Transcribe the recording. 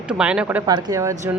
একটু বায়না করে পার্কে যাওয়ার জন্য।